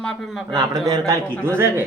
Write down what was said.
માપે માપે. અને આપણે બેન કાલ કીધું છે કે.